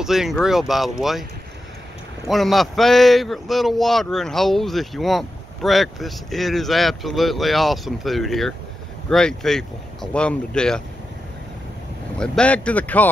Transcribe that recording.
Inn Grill, by the way. One of my favorite little watering holes if you want breakfast. It is absolutely awesome food here. Great people. I love them to death. And we're back to the car.